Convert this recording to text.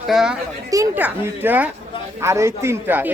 একটা, তিনটা, দুইটা আর এই তিনটা।